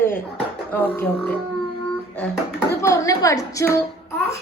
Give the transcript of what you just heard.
Okay okay. ഇതിപ്പോ ഒന്നെ പഠിച്ചു.